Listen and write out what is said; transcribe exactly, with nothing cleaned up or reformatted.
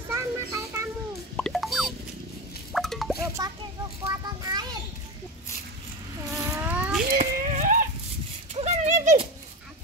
Sama kayak kamu. Tuh, pakai kekuatan air. Ya. Bukan lagi.